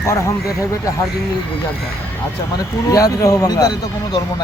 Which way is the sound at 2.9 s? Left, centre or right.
Left.